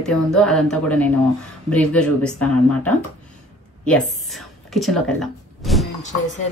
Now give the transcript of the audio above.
ఉందో అదంతా కూడా నేను బ్రీఫ్గా చూపిస్తాను అనమాట. ఎస్, కిచెన్లోకి వెళ్దాం. నేను చేసేది.